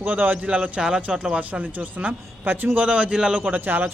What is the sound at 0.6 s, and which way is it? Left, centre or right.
Speech, centre.